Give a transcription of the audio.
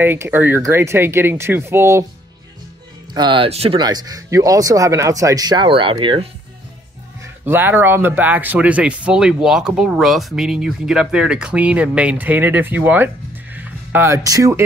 Or your gray tank getting too full. Super nice. You also have an outside shower out here. Ladder on the back, so it is a fully walkable roof, meaning you can get up there to clean and maintain it if you want. 2